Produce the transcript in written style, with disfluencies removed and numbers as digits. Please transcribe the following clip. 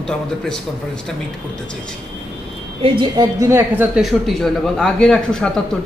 আমাদের press কনফারেন্সটা meet করতে চেয়েছি। এই যে একদিনে 1063 জন এবং আগের 177।